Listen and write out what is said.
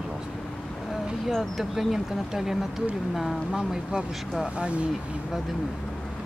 Пожалуйста. Я Довганенко Наталья Анатольевна, мама и бабушка Ани и Влады Новиков.